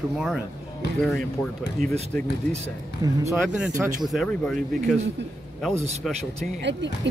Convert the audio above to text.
Kumaran, very important player. Eva Dignadice. So I've been in touch with everybody because that was a special team. I think.